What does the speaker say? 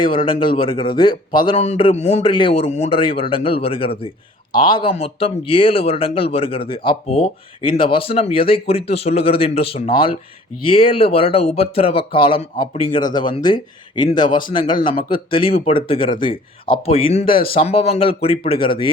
வருடங்கள் வருகிறது. 11 மூன்றிலே ஒரு 3.5 வருடங்கள் வருகிறது. ஆக மொத்தம் 7 வருடங்கள் வருகிறது. அப்போ இந்த வசனம் எதை குறித்து சொல்லுகிறது என்று சொன்னால், 7 வருட உபத்திரவ காலம் அப்படிங்கிறத இந்த வசனங்கள் நமக்கு தெளிவுபடுத்துகிறது. அப்போ இந்த சம்பவங்கள் குறிப்பிடுகிறது.